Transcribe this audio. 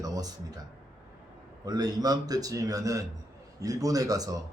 넘었습니다. 원래 이맘때쯤이면은 일본에 가서